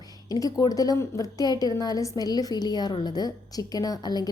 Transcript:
എനിക്ക് കൂടുതലും വൃത്തിയായിട്ടിരുന്നാലും smell feel ചെയ്യാറുള്ളത് ചിക്കന് അല്ലെങ്കിൽ.